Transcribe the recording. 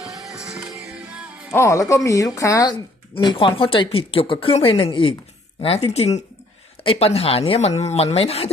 อ๋อแล้วก็มีลูกค้ามีความเข้าใจผิดเกี่ยวกับเครื่อง Play 1อีกนะ จริงๆ ไอ้ปัญหาเนี้ยมันไม่น่าจะ